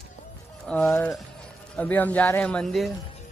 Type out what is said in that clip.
और अभी हम जा रहे हैं मंदिर।